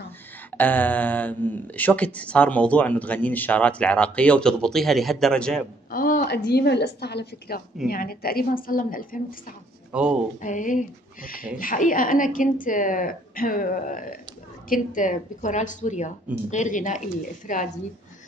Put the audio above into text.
شوكت صار موضوع انه تغنين الشارات العراقية وتضبطيها لهالدرجة؟ قديمة القصة على فكرة، يعني تقريبا صار لها من 2009. إيه. الحقيقة أنا كنت بكورال سوريا غير غنائي الإفرادي.